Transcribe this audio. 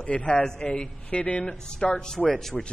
It has a hidden start switch, which